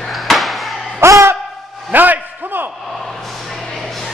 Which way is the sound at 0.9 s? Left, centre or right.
Right.